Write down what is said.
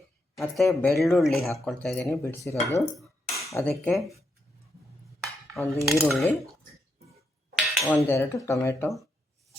ಮತ್ತು ಬೆಳ್ಳುಳ್ಳಿ ಹಾಕ್ಕೊಳ್ತಾಯಿದ್ದೀನಿ ಬಿಡಿಸಿರೋದು. ಅದಕ್ಕೆ ಒಂದು ಈರುಳ್ಳಿ, ಒಂದೆರಡು ಟೊಮೆಟೊ.